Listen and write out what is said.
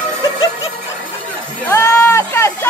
Ah,